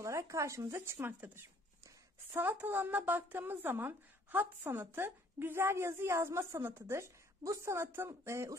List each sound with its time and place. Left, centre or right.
0.0 s a woman's voice: right